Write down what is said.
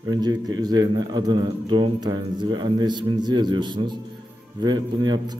Öncelikle üzerine adını, doğum tarihinizi ve anne isminizi yazıyorsunuz. Ve bunu yaptıktan